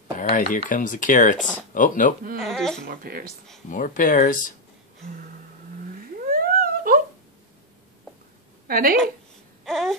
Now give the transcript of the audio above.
All right, here comes the carrots. Oh, nope. We'll do some more pears. More pears. Oh. Ready?